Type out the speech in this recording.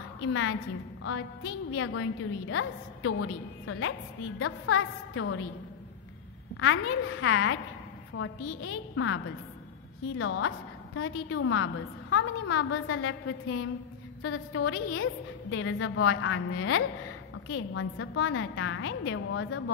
Imagine or think we are going to read a story. So let's read the first story. Anil had 48 marbles. He lost 32 marbles. How many marbles are left with him? So the story is, there is a boy Anil. Okay, once upon a time there was a